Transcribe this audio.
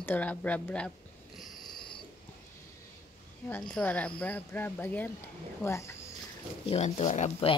To rub, rub, rub. You want to rub, rub, rub again? What? You want to rub?